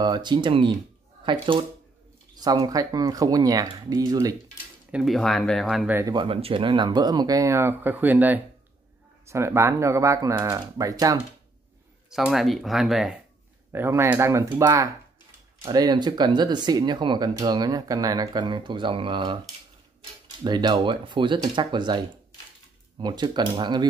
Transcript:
900.000, khách chốt xong khách không có nhà đi du lịch, thế bị hoàn về thì bọn vận chuyển nó làm vỡ một cái khuyên đây, xong lại bán cho các bác là 700, xong lại bị hoàn về. Đấy, hôm nay đang lần thứ ba. Ở đây là một chiếc cần rất là xịn nhé, không phải cần thường đâu nhé. Cần này là cần thuộc dòng đầy đầu ấy, phôi rất là chắc và dày. Một chiếc cần của hãng.